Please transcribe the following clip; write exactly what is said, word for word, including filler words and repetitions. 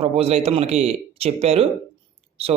Proposal అయితే మనకి చెప్పారు. సో.